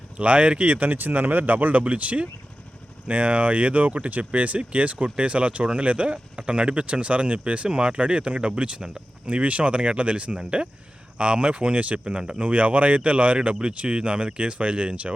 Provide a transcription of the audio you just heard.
లాయర్కి ఇతను ఇచ్చిన దాని మీద డబుల్ డబ్బులు ఇచ్చి ఏదో ఒకటి చెప్పేసి కేసు కొట్టేసి అలా చూడండి, లేదా అట్లా నడిపించండి సార్ అని చెప్పేసి మాట్లాడి ఇతనికి డబ్బులు ఇచ్చిందంట. ఈ విషయం అతనికి ఎట్లా తెలిసిందంటే ఆ అమ్మాయి ఫోన్ చేసి చెప్పిందంట, నువ్వు ఎవరైతే లాయర్కి డబ్బులు ఇచ్చి నా మీద కేసు ఫైల్ చేయించావో.